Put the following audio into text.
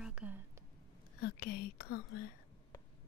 Rugged. Okay, comment.